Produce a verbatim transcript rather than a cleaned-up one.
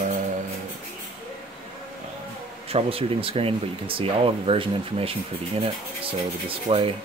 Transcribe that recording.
Uh, troubleshooting screen, but you can see all of the version information for the unit. So the display.